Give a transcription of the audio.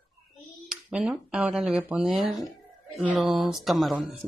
Bueno, ahora le voy a poner los camarones.